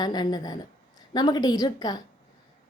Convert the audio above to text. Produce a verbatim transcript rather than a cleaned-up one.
அன்னதானம். நம்மக்கிட்ட இருக்கா?